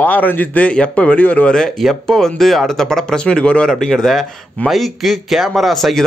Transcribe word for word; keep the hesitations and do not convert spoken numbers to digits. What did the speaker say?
பா ரஞ்சித்து எப்போ வெளியே வருவார், எப்போ வந்து அடுத்த படம் ப்ரெஸ் மீட்டுக்கு வருவார் அப்படிங்கிறத மைக்கு கேமரா சகிதம்.